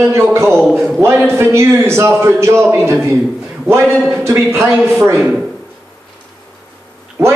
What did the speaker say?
Your call, waited for news after a job interview, waited to be pain-free.